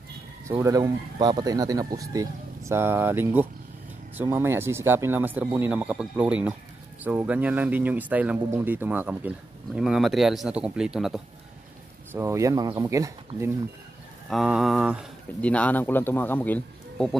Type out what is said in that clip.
So dalawang papatay natin na poste sa linggo. So mamaya sisikapin lang Master Buni na makapag-flooring, no. So ganyan lang din yung style ng bubong dito mga kamukil. May mga materials na to, kompleto na to. So yan mga kamukil. Din dinaanan ko lang to mga kamukil.